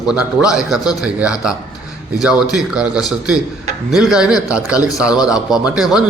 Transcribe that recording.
લોકોના ટોળા એકત્ર થઈ ગયા હતા. ઈજાઓથી કરકસરતી નીલગાયને તાત્કાલિક સારવાર આપવા માટે વન